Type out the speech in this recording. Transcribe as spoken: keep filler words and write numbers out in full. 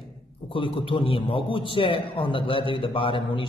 Ukoliko to nije moguće, onda gledaju da barem unište.